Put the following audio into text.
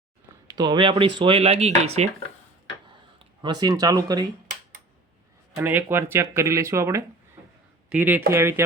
તો હવે આપણી સોય લાગી ગઈ છે. મશીન ચાલુ કરી અને એકવાર ચેક કરી લઈશું આપણે ધીરેથી આવી રીતે.